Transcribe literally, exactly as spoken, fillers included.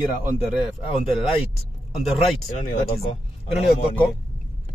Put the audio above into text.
On the left, on the right, on the right. Ĩno nĩyo That is- thoko. Ĩno nĩyo thoko.